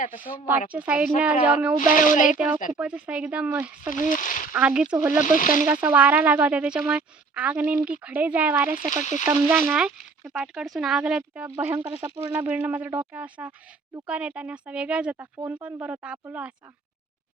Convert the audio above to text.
पाठच्या साईडनं जेव्हा मी उभा राहिलं तेव्हा खूपच असा एकदम सगळी आगीचं होलं बसतं आणि असा वारा लागत आहे, त्याच्यामुळे आग नेमकी खडे जाय वाऱ्यासकट ते समजा नाही. पाटकडसून आग लागते तेव्हा भयंकर असा पूर्ण बिर्ण माझ्या डोक्या असा दुकान येत आणि असा वेगळाच जाता. फोन पण बरो तापलो असा.